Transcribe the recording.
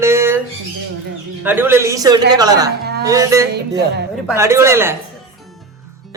അടിപൊളിയല്ലേ? ഈ ഷർട്ടിന്റെ കളറാ. അടിപൊളിയല്ലേ?